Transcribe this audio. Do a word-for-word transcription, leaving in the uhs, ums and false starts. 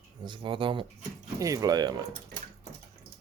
Z wodą i wlejemy.